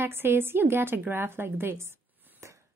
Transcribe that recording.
Axis, you get a graph like this.